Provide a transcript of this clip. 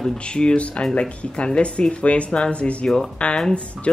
The juice, and like you can, let's say for instance is your hands, just